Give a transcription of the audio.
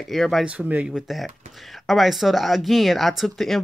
Everybody's familiar with that. All right, so again, I took the